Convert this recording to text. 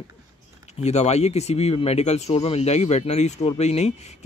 ये दवाई है, किसी भी मेडिकल स्टोर पर मिल जाएगी, वेटनरी स्टोर पर ही नहीं।